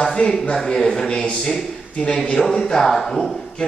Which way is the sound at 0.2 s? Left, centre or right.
Left.